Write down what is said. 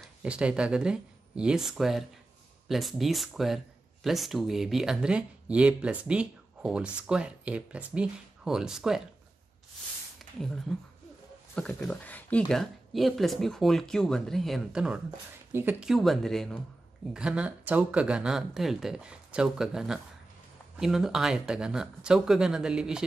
ಎಷ್ಟಾಯ್ತು ಹಾಗಾದರೆ? A square plus b square plus 2ab ಅಂದರೆ a plus b whole square, a plus b whole square. ಇವುಗಳನ್ನು ಪಕ್ಕಕ್ಕಿಡುವ. ಈಗ a plus b whole cube ಅಂದರೆ ಏನಂತ ನೋಡೋಣ. ಈಗ ಕ್ಯೂಬ್ ಅಂದರೆ ಏನು? ಘನ, ಚೌಕಘನ ಅಂತ ಹೇಳ್ತೇವೆ, ಚೌಕಘನ. ಇನ್ನೊಂದು ಆಯತಘನ. ಚೌಕಘನದಲ್ಲಿ ವಿಶೇಷ.